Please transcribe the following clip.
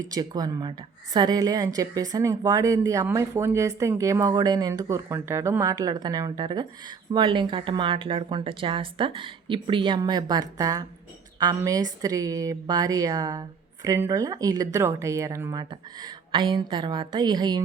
ఎక్కువ అనమాట. సరేలే అని చెప్పేసి ఇంక వాడేంది, అమ్మాయి ఫోన్ చేస్తే ఇంకే మగోడైనా ఎందుకు ఊరుకుంటాడు, మాట్లాడుతూనే ఉంటారుగా. వాళ్ళు ఇంక అట్ట మాట్లాడుకుంటా చేస్తా ఇప్పుడు ఈ అమ్మాయి భర్త, ఆ మేస్త్రి భార్య ఫ్రెండ్ వీళ్ళిద్దరూ ఒకటి అయ్యారనమాట. అయిన తర్వాత ఇక.